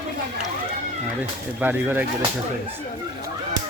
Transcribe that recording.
আরে এই বাড়িঘর একবারে শেষ হয়ে গেছে।